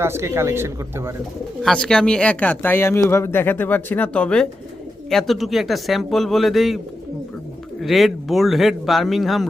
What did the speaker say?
আজকে কালেকশন করতে পারেন। আজকে আমি একা, তাই আমি ওইভাবে দেখাতে পারছি না, তবে এতটুকু একটা স্যাম্পল বলে দেই। Red bold head Birmingham.